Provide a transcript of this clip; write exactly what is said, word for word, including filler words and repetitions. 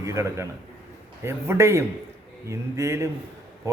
കിടക്കുകയാണ്. എവിടെയും ഇന്ത്യയിലും.